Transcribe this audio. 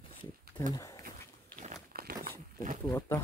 Sitten.